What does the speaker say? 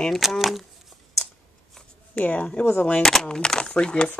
Lancome. Yeah, it was a Lancome free gift.